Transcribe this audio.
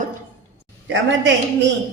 त्यामध्ये मी.